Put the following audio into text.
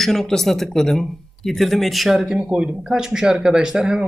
Köşe noktasına tıkladım. Getirdim, et işaretimi koydum. Kaçmış arkadaşlar? Hemen.